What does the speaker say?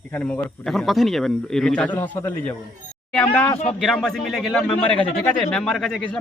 এখানে মোবারকপুর। এখন কোথায় নিয়ে যাবেন এই রোগীটাকে? চাঁচল হাসপাতালে যাবো। আমরা সব গ্রামবাসী মিলে গেলাম মেম্বারের কাছে, ঠিক আছে? মেম্বারের কাছে গেছিলাম।